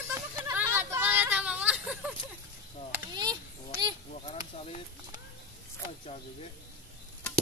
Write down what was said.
Mangga tuh, mangga eta mama. Ih, ih. Gua kanan salib. Oh, jago ge.